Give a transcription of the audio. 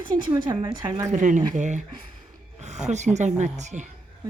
훨씬 침을 잘 맞는. 그러는 게 훨씬 잘 맞지.